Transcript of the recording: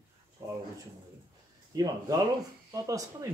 կարողությունները։ Հիմա գալով պատասխանին։